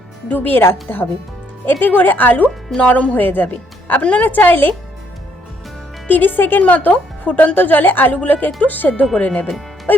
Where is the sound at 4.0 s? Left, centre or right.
Left.